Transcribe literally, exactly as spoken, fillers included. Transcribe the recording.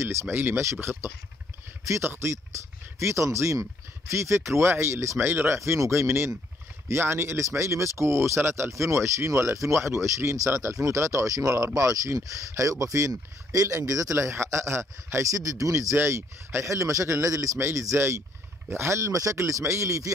الإسماعيلي ماشي بخطه، في تخطيط، في تنظيم، في فكر واعي. الإسماعيلي رايح فين وجاي منين؟ يعني الإسماعيلي مسكه سنة ألفين وعشرين ولا ألفين وواحد وعشرين، سنة ألفين وتلاتة وعشرين ولا أربعة وعشرين، هيبقى فين؟ إيه الإنجازات اللي هيحققها؟ هيسد الديون إزاي؟ هيحل مشاكل النادي الإسماعيلي إزاي؟ هل مشاكل الإسماعيلي في